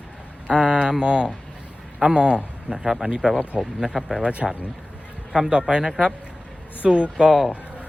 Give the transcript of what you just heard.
อามอ อมอนะครับ อันนี้แปลว่าผมนะครับ แปลว่าฉัน คำต่อไปนะครับ ซูกอ